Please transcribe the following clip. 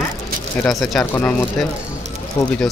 এটা আছে চার কোনার মধ্যে, খুবই জোস।